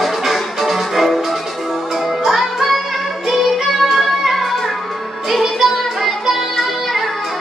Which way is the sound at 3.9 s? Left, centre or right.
Centre.